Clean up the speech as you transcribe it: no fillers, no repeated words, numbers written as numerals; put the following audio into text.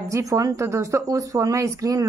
Phone, तो दोस्तों उस फ़ोन में स्क्रीन।